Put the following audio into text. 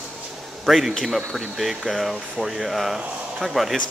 Braden came up pretty big for you. Talk about his